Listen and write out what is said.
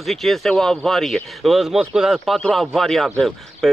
Zice, este o avarie. Mă scuzați, 4 avarii avem.